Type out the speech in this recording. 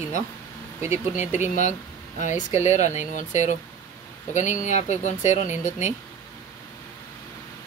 No? Pwede pud ni diri mag eskalera 910. So kaning 510 nindot ni.